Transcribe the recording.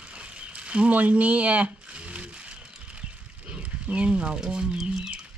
Mo ni eh. Ni ngau.